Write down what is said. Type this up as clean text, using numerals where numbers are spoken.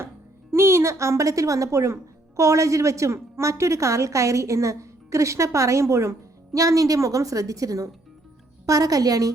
നീ ഇന്ന് അമ്പലത്തിൽ വന്നപ്പോഴും കോളേജിൽ വെച്ചും മറ്റൊരു കാറിൽ കയറി എന്ന് കൃഷ്ണ പറയുമ്പോഴും ഞാൻ നിന്റെ മുഖം ശ്രദ്ധിച്ചിരുന്നു. പറ കല്യാണി.